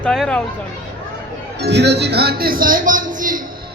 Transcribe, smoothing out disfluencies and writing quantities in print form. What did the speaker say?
आहे राहुल चालू. धीरज घाटे साहेबांची.